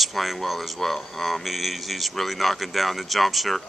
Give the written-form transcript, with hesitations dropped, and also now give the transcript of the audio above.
Playing well as well. He's really knocking down the jump